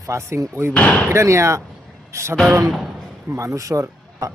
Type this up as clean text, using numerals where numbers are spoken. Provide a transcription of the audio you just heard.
Passing অইব, এটা নিয়া সাধারণ মানুষর।